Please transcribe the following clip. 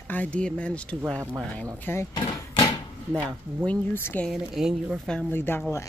I did manage to grab mine, okay? Now, when you scan it in your Family Dollar